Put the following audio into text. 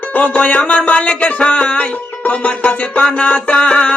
ও গো আমার মালিক সাই, তোমার কাছে পানা চাই।